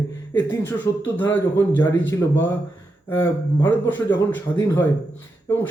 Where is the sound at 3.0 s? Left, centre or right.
Centre.